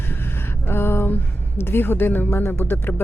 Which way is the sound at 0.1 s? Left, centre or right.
Left.